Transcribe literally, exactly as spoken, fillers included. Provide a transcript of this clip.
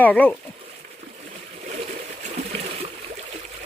อกแล้ว